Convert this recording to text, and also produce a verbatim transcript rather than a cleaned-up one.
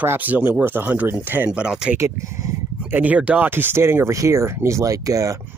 Craps is only worth a hundred and ten, but I'll take it. And you hear Doc, he's standing over here, and he's like, uh,